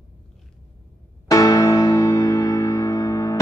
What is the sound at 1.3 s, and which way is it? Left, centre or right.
Music, left.